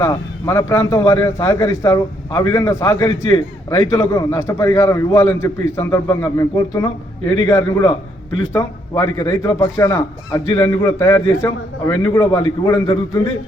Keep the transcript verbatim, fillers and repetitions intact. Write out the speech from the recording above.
మన ప్రాంతం వారే సహకరిస్తారు. ఆ విధంగా సహకరించి రైతులకు నష్టపరిహారం ఇవ్వాలని చెప్పి ఈ సందర్భంగా మేము కోరుతున్నాం. ఏడీ గారిని కూడా పిలుస్తాం. వారికి రైతుల పక్షాన అర్జీలన్నీ కూడా తయారు చేశాం. అవన్నీ కూడా వాళ్ళకి ఇవ్వడం జరుగుతుంది.